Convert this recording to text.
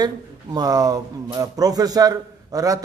Professor.